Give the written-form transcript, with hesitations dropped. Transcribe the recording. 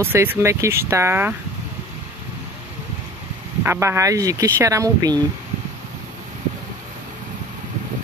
Vocês como é que está a barragem de Quixeramobim.